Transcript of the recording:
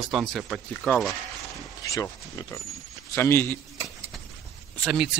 Станция подтекала. Все, это сами.